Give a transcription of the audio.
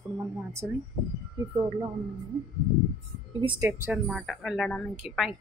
ఇప్పుడు మనం యాక్చువల్లీ ఈ ఫ్లోర్లో ఉన్నాము. ఇవి స్టెప్స్ అన్నమాట వెళ్ళడానికి పైకి.